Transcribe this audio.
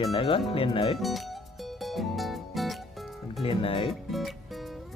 នៅកូនឃ្លាននៅឃ្លាននៅ?